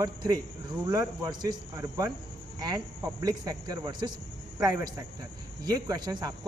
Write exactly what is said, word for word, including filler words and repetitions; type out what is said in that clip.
Three, rural versus urban and public sector versus private sector. ये questions आपको।